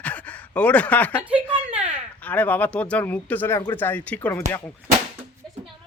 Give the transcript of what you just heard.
ওটা ঠিক কর না। আরে বাবা, তোর যখন মুখটা চলে আমি করে চাই ঠিক করে দেখো। বেশি।